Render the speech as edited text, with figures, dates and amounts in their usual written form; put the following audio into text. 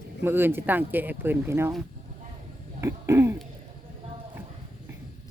มื้ออื่นสิตั้งแจกเพิ่นพี่น้อง